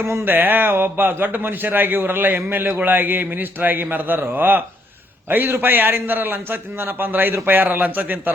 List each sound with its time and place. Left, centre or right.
0.0 s speech: right